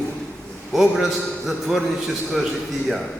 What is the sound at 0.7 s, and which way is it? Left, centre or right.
A man's voice, centre.